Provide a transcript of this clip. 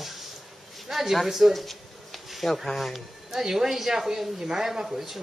那你不是要拍。那你问一下回你妈要不要回去？